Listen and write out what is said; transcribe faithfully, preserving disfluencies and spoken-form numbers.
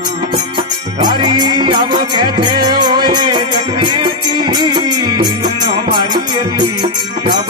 हरी अब कहते होए जग में जीवन हमारी अब।